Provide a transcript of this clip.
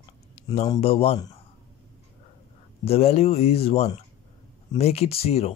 Number 1. The value is 1. Make it 0.